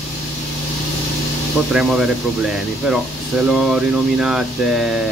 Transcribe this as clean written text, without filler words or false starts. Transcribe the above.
Potremmo avere problemi, però se lo rinominate